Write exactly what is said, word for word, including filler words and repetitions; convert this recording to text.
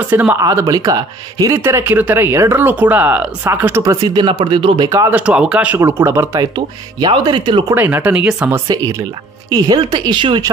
Cinema ಆದ ಬಳಿಕ ಹಿರಿತೆರೆ ಕಿರುತೆರೆ ಎರಡರಲ್ಲೂ ಕೂಡ ಸಾಕಷ್ಟು ಪ್ರಸಿದ್ಧಿಯನ್ನು ಪಡೆದಿದ್ರು, ಬೇಕಾದಷ್ಟು ಅವಕಾಶಗಳು ಕೂಡ ಬರ್ತಾ ಇತ್ತು. ಯಾವುದೇ ರೀತಿಯಲ್ಲೂ ಕೂಡ ಈ ನಟನಿಗೆ ಸಮಸ್ಯೆ ಇರಲಿಲ್ಲ. ಈ ಹೆಲ್ತ್ ಇಶ್ಯೂ.